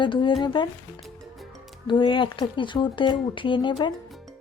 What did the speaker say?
ধুয়ে নেবেন, ধুয়ে একটা কিছুতে উঠিয়ে নেবেন।